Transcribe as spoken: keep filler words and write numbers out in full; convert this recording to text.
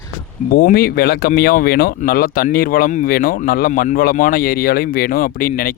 பூமி விலை கம்மியாகவும் வேணும், நல்ல தண்ணீர் வளமும் வேணும், நல்ல மண் வளமான ஏரியாலையும் வேணும் அப்படின்னு நினைக்க.